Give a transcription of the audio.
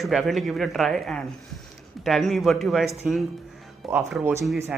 Should definitely give it a try and tell me what you guys think after watching this.